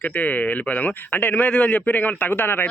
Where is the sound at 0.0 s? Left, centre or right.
Left.